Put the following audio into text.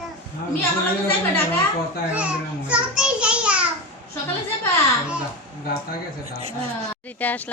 তুমি আমার লগে যাইবা ঢাকা? সকালে যাবা? গাতা গেছে। বাড়িতে আসলাম।